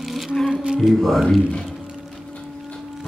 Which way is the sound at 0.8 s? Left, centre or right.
Centre.